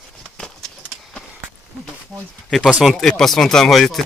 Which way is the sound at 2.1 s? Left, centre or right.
Centre.